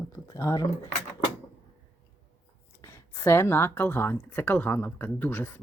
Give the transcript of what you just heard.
Тут гарно. Це на калган, це калгановка, дуже смачно.